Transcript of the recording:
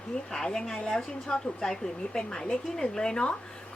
พี่ขายังไงแล้วชื่นชอบถูกใจผืนนี้เป็นหมายเลขที่1เลยเนาะ